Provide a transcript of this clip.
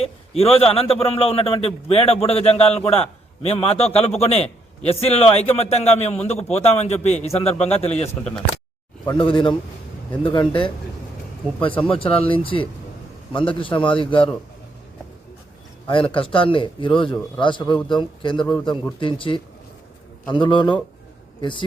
ఈరోజు అనంతపురంలో ఉన్నటువంటి బేడ బుడగ జంగాలను కూడా మేము మాతో కలుపుకొని ఎస్సీలలో ఐకమత్యంగా మేము ముందుకు పోతామని చెప్పి ఈ సందర్భంగా తెలియజేసుకుంటున్నాను. పండుగ దినం. ఎందుకంటే 30 సంవత్సరాల నుంచి మందకృష్ణ మాదిగ గారు ఆయన కష్టాన్ని ఈరోజు రాష్ట్ర ప్రభుత్వం, కేంద్ర ప్రభుత్వం గుర్తించి అందులోనూ ఎస్సీ.